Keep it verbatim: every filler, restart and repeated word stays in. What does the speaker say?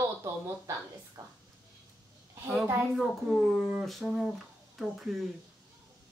うと思ったんですか？兵隊軍属その時。